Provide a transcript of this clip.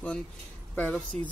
One pair of scissors.